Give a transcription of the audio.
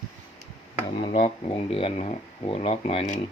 เรามาล็อกวงเดือนนะฮะหัวล็อกหน่อยหนึ่ง